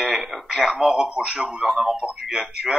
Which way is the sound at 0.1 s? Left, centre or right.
Centre.